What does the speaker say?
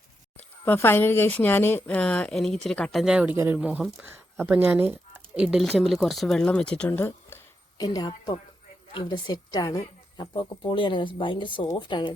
അപ്പോൾ final guys, എനിക്ക് ഇച്ചിരി കട്ടൻ ചായ കുടിക്കാനൊരു മോഹം. അപ്പം ഞാൻ ഇഡ്ഡലി ചെമ്പിൽ കുറച്ച് വെള്ളം വെച്ചിട്ടുണ്ട്. എന്റെ അപ്പം ഇവിടെ സെറ്റാണ്. അപ്പമൊക്കെ പൊളിയാണ് ഗൈസ്, ഭയങ്കര സോഫ്റ്റാണ്.